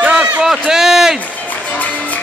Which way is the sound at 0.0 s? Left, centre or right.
Centre.